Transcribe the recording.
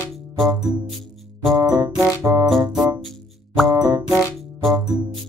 (no speech)